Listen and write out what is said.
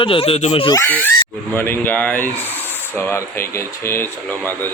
જતો તમે શોકો. Good morning guys, સવાર થઈ ગઈ છે. ચલો માતાજી.